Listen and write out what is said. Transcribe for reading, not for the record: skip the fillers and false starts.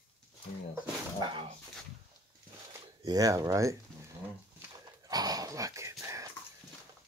Yeah, right? Mm-hmm. Oh, look at that.